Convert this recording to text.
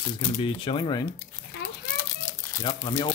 Is going to be Chilling Reign. Can I have it? Yep, let me open.